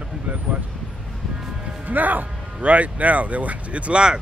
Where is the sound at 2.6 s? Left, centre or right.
Right.